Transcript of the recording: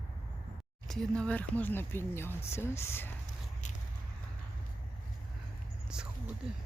Тут наверх можна піднятися ось. Сходи.